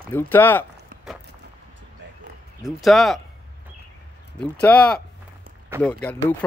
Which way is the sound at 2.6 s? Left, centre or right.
Centre.